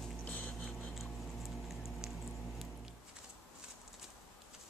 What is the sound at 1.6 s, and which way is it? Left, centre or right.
Patter, centre.